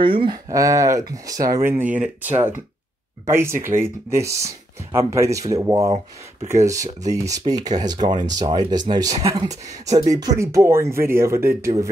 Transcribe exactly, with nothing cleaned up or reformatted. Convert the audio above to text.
Room. Uh, so in the unit, uh, basically this, I haven't played this for a little while because the speaker has gone inside. There's no sound. So it'd be a pretty boring video if I did do a